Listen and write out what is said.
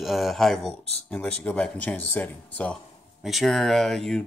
high volts unless you go back and change the setting. So make sure you